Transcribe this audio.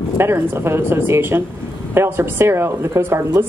Veterans Association, Petty Officer Pacero of the Coast Guard Enlisted